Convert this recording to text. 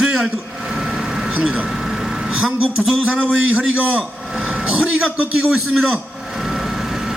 합니다. 한국 조선산업의 허리가 꺾이고 있습니다.